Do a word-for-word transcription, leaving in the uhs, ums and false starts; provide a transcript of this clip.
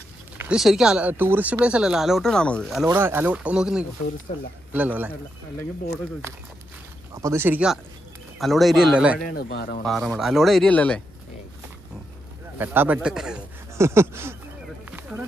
ഇത് ശരിക്കും tourist place അല്ലല്ലോ, അലോട്ടഡ് ആണോ ഇത്? അലോഡ് അലോ നോക്കി നോക്കി. ടൂറിസ്റ്റ് അല്ല. അല്ലല്ലോ അല്ലേ? അല്ലെങ്കിൽ ബോർഡ് ചോദിക്കും. അപ്പോൾ ഇത് ശരിക്കും അലോഡ് ഏരിയ അല്ലേ അല്ലേ? പാറമട അലോഡ് ഏരിയ അല്ലേ? പെട്ടാ പെട്ട്.